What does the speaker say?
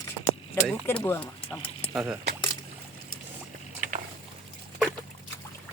এটা বুকের বোয়াল মাছ আমার। আচ্ছা।